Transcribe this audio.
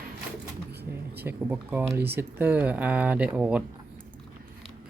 โอเคเช็คอุปกรณ์ resistor R diode.